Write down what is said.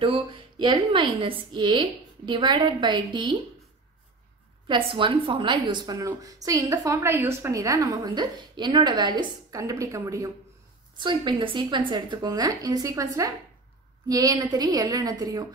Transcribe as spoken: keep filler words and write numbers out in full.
To L minus A divided by D plus one formula use பண்ணணும். So இந்த formula use பண்ணி தான் நம்ம வந்து என்னோட வேல்யூஸ் கண்டுபிடிக்க முடியும். ஸோ இப்போ இந்த சீக்வன்ஸ் எடுத்துக்கோங்க. இந்த சீக்வன்ஸில் ஏ என்ன தெரியும், எல் என்ன தெரியும்.